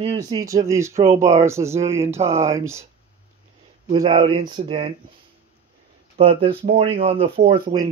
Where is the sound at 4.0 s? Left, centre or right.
Centre.